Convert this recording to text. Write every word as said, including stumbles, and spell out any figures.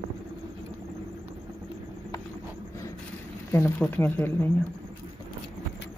तिन्न पोथियां छिलनियां।